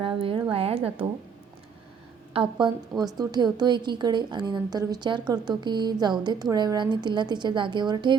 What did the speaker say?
वेळ वाया जातो. आपण वस्तू ठेवतो एकीकडे आणि नंतर विचार करतो की जाऊ दे, थोड्या वेळाने तिला तिच्या जागेवर ठेव.